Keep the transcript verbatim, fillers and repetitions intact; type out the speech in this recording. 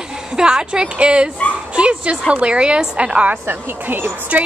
Patrick is, he's just hilarious and awesome. He came straight